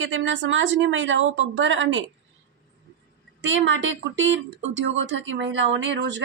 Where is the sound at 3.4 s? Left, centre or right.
Right.